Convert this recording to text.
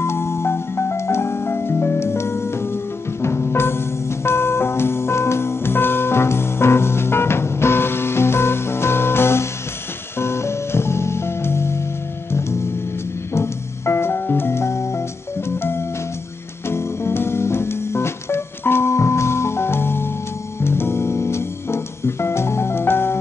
(no speech)